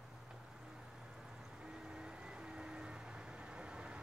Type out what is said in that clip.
(no speech)